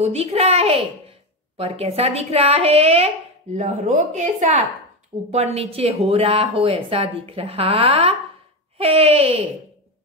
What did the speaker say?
तो दिख रहा है, पर कैसा दिख रहा है? लहरों के साथ ऊपर नीचे हो रहा हो ऐसा दिख रहा है।